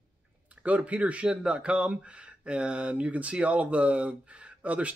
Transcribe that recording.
Go to petershinn.com and you can see all of the other